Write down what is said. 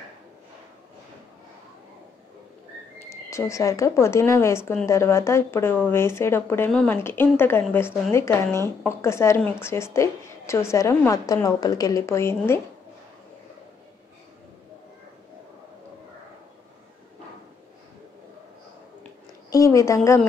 చూసాక పుదీనా వేసుకున్న తర్వాత ఇప్పుడు వేసేటప్పుడేమో మనకి ఇంత కనిపిస్తుంది, కానీ ఒక్కసారి మిక్స్ చేస్తే చూసారా మొత్తం లోపలికి వెళ్ళిపోయింది. ఈ విధంగా.